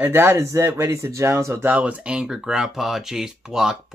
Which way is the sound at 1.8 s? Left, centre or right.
Right.